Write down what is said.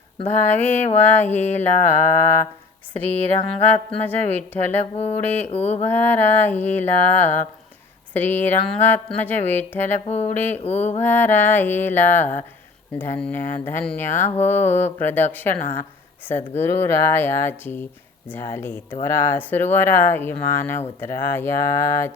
भावे वाहिला. श्रीरंगात्मज विठ्ठल पुढे उभा राहिला. श्रीरंगात्मज विठ्ठल पुढे उभा राहिला. धन्य धन्य हो प्रदक्षिणा सद्गुरुरायाची. झाली त्वरा सुरवरा विमान उतरायाची.